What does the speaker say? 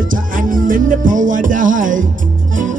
And many power die.